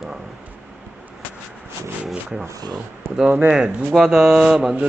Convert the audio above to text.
이렇게 갔고요. 그 다음에 누가 다 만들.